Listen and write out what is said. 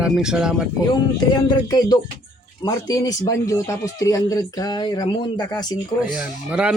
Maraming salamat po. Yung 300 kay Doc Martinez Banjo, tapos 300 kay Ramon Dacasin Cruz. Ayan. Maraming